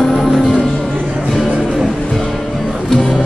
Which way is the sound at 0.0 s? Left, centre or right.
Centre.